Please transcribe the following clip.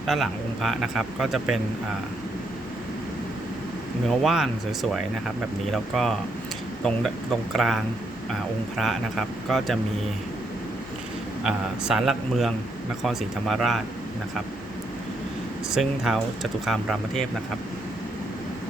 ด้านหลังองค์พระนะครับก็จะเป็น เนื้อว่านสวยๆนะครับ แบบนี้แล้วก็ ตรงกลางองค์พระนะครับ ก็จะมี ศาลหลักเมืองนครศรีธรรมราชนะครับ ซึ่งท้าวจตุคามรามเทพนะครับ